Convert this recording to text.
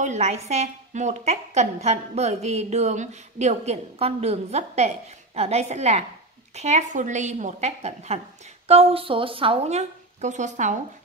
Lái xe một cách cẩn thận bởi vì điều kiện con đường rất tệ. Ở đây sẽ là carefully, một cách cẩn thận. Câu số 6 nhá. Câu số 6.